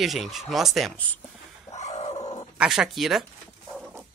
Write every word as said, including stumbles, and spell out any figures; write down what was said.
Gente, nós temos a Shakira.